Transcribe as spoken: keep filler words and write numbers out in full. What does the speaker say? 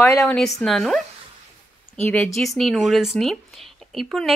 Boil అవనిస్తున్నాను ఈ వెజ్జీస్ని, నూడిల్స్ని. ఇప్పుడు.